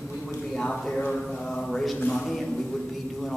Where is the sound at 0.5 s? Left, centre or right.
Centre.